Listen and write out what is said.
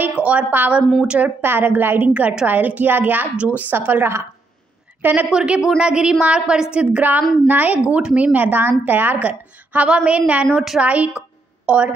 और power motor paragliding का trial किया गया, जो सफल रहा। टनकपुर के पूर्णागिरी मार्ग पर स्थित ग्राम नायक गोठ में मैदान तैयार कर हवा में नैनो ट्राइक और